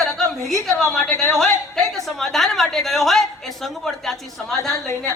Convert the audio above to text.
રકમ ભેગી કરવા માટે ગયો હોય, કંઈક સમાધાન માટે ગયો હોય, એ સંઘ પણ ત્યાંથી સમાધાન લઈને.